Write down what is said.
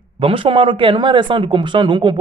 Vamos formar o quê? Numa reação de combustão de um composto.